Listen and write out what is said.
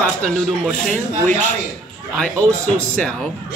Pasta noodle machine, which I also sell.